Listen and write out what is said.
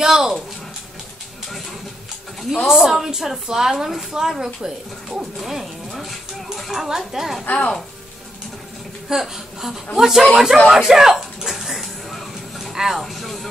Yo! You just saw me try to fly. Let me fly real quick. Oh, dang. I like that. Ow. Watch out, watch out, watch out! Ow.